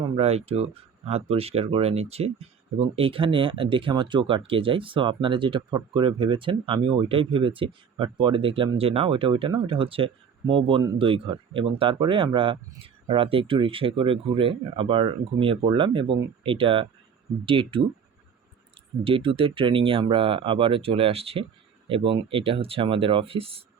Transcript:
আমরা একটু হাত পরিষ্কার করে নিচ্ছি এবং এইখানে দেখে আমার চোখ আটকে যায়। সো আপনারা যেটা ফট করে ভেবেছেন আমিও ওইটাই ভেবেছি, বাট পরে দেখলাম যে না, ওইটা না, ওইটা হচ্ছে মৌবন দইঘর। এবং তারপরে আমরা রাতে একটু রিক্সায় করে ঘুরে আবার ঘুমিয়ে পড়লাম। এবং এটা ডে টুতে ট্রেনিংয়ে আমরা আবারও চলে আসছি এবং এটা হচ্ছে আমাদের অফিস।